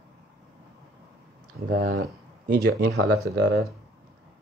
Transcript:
و اینجا این حالت داره.